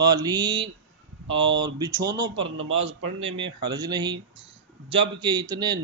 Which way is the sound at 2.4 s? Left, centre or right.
Right.